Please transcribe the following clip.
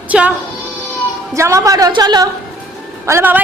চ, জামা পরো, চলো। বলো বাবা।